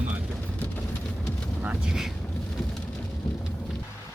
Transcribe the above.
Натяк. Натяк.